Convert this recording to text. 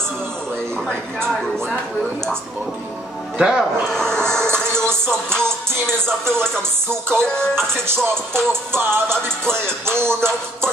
Oh my God, is that Louis? Basketball game. Damn. Hanging with some blue demons, I feel like I'm Zuko. I can draw 4 or 5, I be playing Uno.